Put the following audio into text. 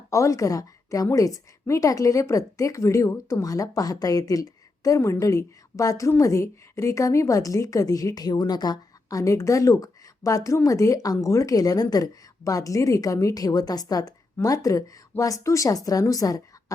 All करा, त्यामुळेच मी टाकलेले प्रत्येक व्हिडिओ तुम्हाला पाहता येतील. तर मंडळी, बाथरूममध्ये रिकामी बादली कधीही ठेवू नका. अनेकदा लोक बाथरूममध्ये आंघोळ केल्यानंतर बादली रिकामी ठेवत असतात, मात्र वास्तुशास्त्रानुसार.